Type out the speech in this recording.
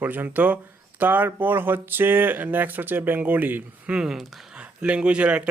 পর্যন্ত। তারপর হচ্ছে নেক্সট হচ্ছে বেঙ্গলি ল্যাঙ্গুয়েজের একটা।